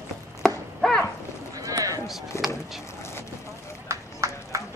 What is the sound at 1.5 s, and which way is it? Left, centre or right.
Run, right.